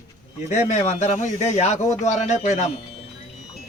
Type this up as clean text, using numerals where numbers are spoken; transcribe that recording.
ఇదే మేమందరము ఇదే యాకోబు ద్వారానే పోయినాము.